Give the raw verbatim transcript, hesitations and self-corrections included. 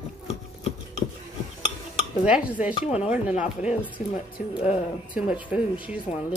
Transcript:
Cause Ashley said she wasn't ordering off of it. It was too much, too uh, too much food. She just wanted a little.